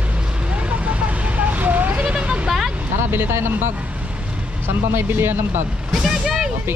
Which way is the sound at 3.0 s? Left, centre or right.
Right.